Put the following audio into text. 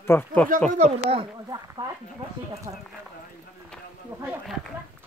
Bak bak bak. Ocakları da burada ha. Ocak var, şey yaparım. Yuha yaparım.